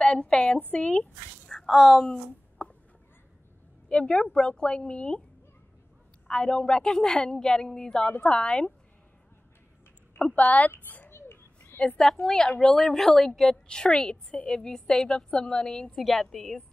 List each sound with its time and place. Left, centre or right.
0.0 s a woman's voice: centre
1.5 s a woman's voice: centre
2.6 s a sound: left
3.9 s a woman's voice: centre
6.2 s a woman's voice: centre
10.1 s speech: left
10.8 s a sound: left
11.1 s a sound: left
12.0 s a woman's voice: centre